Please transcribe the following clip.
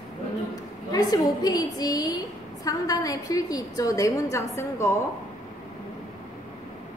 85페이지 상단에 필기 있죠? 네 문장 쓴 거.